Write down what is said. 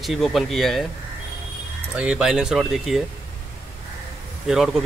भी ओपन किया है और ये बैलेंस रॉड देखिए, ये रॉड को।